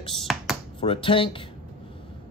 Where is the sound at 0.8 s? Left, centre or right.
Centre.